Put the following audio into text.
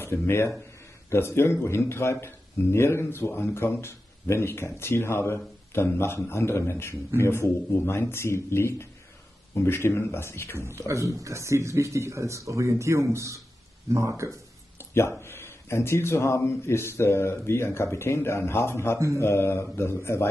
Dem Meer, das irgendwo hintreibt, nirgendwo ankommt. Wenn ich kein Ziel habe, dann machen andere Menschen mir vor, wo mein Ziel liegt und bestimmen, was ich tun soll. Also das Ziel ist wichtig als Orientierungsmarke. Ja, ein Ziel zu haben ist wie ein Kapitän, der einen Hafen hat, er weiß,